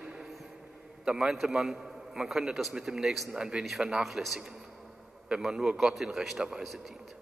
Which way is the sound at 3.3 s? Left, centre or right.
Centre.